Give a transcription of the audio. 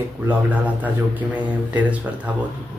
एक व्लॉग डाला था जो कि मैं टेरेस पर था बहुत।